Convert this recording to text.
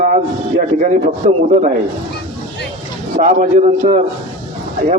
आज या ठिकाणी फक्त मुदत आहे. 6 वाजेनंतर या.